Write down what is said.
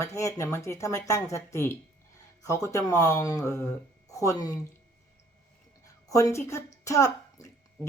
ประเทศเนี่ยบางทีถ้าไม่ตั้งสติ เขาก็จะมอง คนที่เขาชอบ